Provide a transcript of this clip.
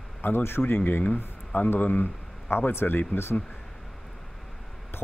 Anderen Studiengängen, anderen Arbeitserlebnissen.